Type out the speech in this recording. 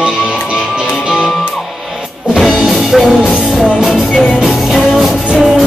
When they started counting.